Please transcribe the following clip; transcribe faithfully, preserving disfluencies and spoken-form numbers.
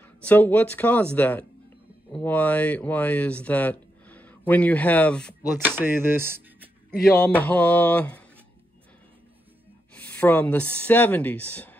So what's caused that? Why, why is that? When you have, let's say, this Yamaha from the seventies.